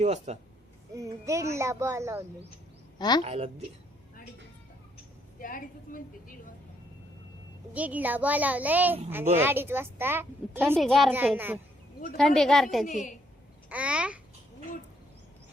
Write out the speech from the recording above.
किती वाजता? 1:30ला बोलावले. हा. आयला. 1:30ला बोलावलंय आणि 2:30 वाजता थंडी गारट्याची, थंडी गारट्याची. आ?